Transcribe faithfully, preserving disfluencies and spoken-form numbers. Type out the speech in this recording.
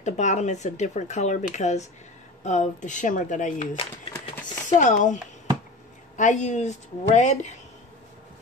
The bottom is a different color because of the shimmer that I used. So I used red.